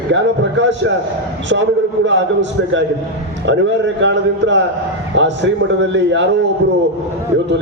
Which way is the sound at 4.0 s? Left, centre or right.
Right.